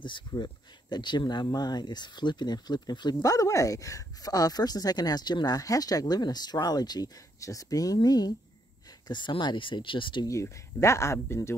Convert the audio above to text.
The script. That Gemini mind is flipping and flipping and flipping. By the way, first and second house Gemini, hashtag living astrology, just being me. Because somebody said, just do you. That I've been doing.